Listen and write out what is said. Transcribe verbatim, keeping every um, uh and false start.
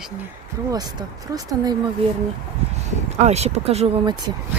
Просто, просто неймовірні. А, ще покажу вам оці.